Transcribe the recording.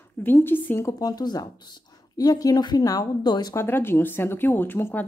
25 pontos altos. E aqui no final, 2 quadradinhos, sendo que o último quadradinho.